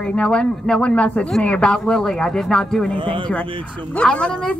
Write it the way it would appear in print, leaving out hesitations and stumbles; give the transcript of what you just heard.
No one messaged me about Lily. I did not do anything to her. I'm gonna miss.